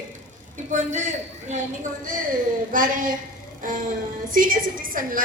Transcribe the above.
இப்போ வந்து நீங்கள் வந்து வேற சீனியர் சிட்டிசன்லாம்.